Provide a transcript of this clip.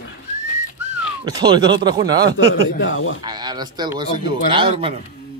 Esta ahorita no trajo nada. Esta doradita de agua. Agarraste el hueso equivocado, hermano.